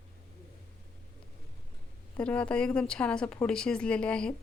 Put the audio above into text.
तर आता एकदम छान असं फोडी शिजलेले आहेत.